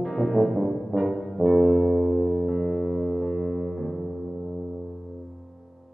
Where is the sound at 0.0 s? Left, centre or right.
Centre.